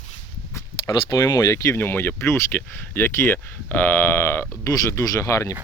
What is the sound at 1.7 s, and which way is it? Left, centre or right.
Speech, left.